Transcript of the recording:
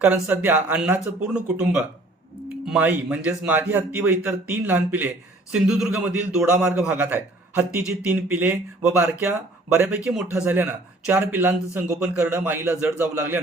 कारण सध्या अण्णाचं पूर्ण कुटुंब, माई म्हणजेच मादी हत्ती व इतर 3 लहान पिले सिंधुदुर्गमधील दोडामार्ग भागात आहेत. हत्तीची 3 पिले व बारक्या बऱ्यापैकी मोठा झाल्यानं 4 पिल्लांचं संगोपन करणं माईला जड जाऊ लागल्यानं.